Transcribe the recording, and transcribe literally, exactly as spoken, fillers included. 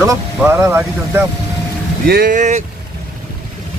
चलो बहरहाल आगे चलते हैं। ये।